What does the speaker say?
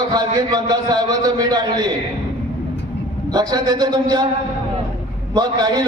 खाजगीत म्हणतात साहेबाचं मीठ आणली. लक्षात येतं तुमच्या? मग काही.